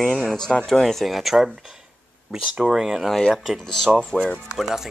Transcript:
And it's not doing anything. I tried restoring it and I updated the software, but nothing.